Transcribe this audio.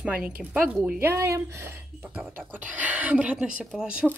Маленьким погуляем. Пока вот так вот обратно все положу.